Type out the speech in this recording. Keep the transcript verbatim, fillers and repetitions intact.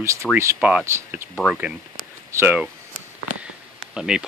Three spots, it's broken. So let me